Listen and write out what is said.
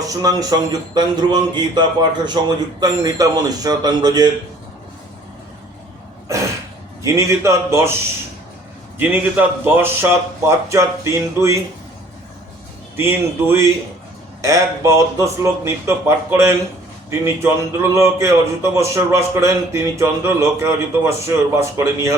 দর্শনাং সংযুক্তাং ধ্রুবং গীতা পাঠ সমযুক্তাং নিতা মনুষ্যতাং ব্রজেত। যিনি গীতার 10 7 5 4 3 2 3 2 1 বা অর্ধশ্লোক নিত্য পাঠ করেন, তিনি চন্দ্রলোকে অযুত বৎসর বাস করেন। তিনি চন্দ্রলোকে অযুত বৎসর বাস করেন। ইহা।